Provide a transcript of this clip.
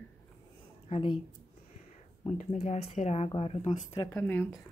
Olha aí. Muito melhor será agora o nosso tratamento.